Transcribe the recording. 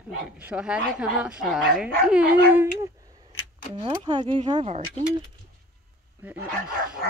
Okay, so I had to come outside and the puggies are barking. But it is